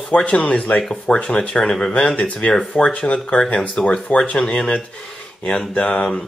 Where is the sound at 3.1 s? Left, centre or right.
Left.